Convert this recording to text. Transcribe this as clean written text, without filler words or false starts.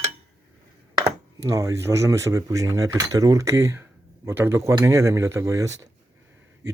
No i zważymy sobie później najpierw te rurki, bo tak dokładnie nie wiem, ile tego jest. I